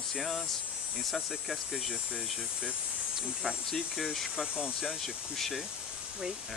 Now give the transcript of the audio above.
Conscience. Et ça, c'est qu'est-ce que je fais. Je fais une partie que je suis pas conscient, j'ai couché.